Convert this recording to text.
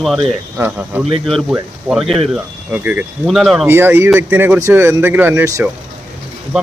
മാറിയേ ഉള്ളിലേക്ക് കയറി പോയാ പുറകെ വരിക. ഓക്കെ. മൂന്നാലാണോ? ഈ വ്യക്തിനെ കുറിച്ച് എന്തെങ്കിലും അന്വേഷിച്ചോ? ഇപ്പൊ.